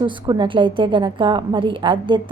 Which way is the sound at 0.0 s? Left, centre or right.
Centre.